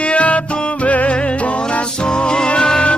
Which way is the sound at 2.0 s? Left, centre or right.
Left.